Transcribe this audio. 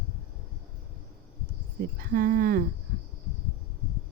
15